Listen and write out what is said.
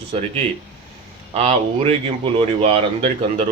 సరికి ఆ ఊరేగింపులోని వారందరికందరూ.